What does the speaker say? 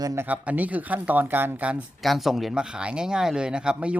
งินนะครับ อันนี้คือขั้นตอนการส่งเหรียญมาขายง่าย ๆเลยนะครับไม่ยุ่ง